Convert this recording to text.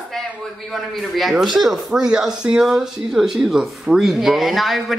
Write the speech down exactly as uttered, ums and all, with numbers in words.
What you wanted me to react to? Yo, she a freak. I see her. She's a, she's a freak, bro. Yeah, and now everybody.